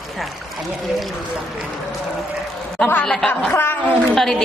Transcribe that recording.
ค่ะ อันนี้มันมีสองอันใช่ไหมคะ ทำไปแล้ว คลั่ง ตอนเ